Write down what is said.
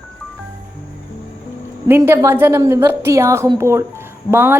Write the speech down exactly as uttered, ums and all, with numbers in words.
നിന്റെ വചനം നിവർത്തിയാകുമ്പോൾ. ബാല.